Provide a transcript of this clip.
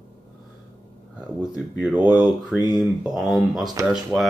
With the beard oil, cream, balm, mustache wax.